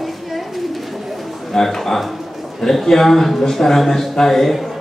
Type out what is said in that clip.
Tak a tretia do Starého Mesta je.